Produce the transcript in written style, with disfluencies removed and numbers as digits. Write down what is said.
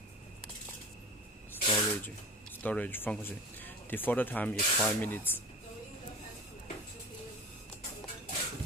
Storage function. Default time is 5 minutes.